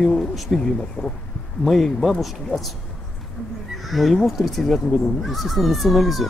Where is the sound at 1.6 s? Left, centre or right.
Centre.